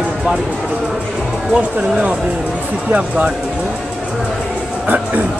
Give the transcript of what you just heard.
பார்க்க கிடைக்குது. போஸ்டர்லையும் அப்படியே சிட்டி ஆஃப் காட் இருக்குது.